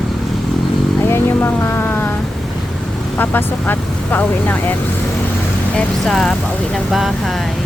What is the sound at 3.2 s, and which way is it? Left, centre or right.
Vehicle, left.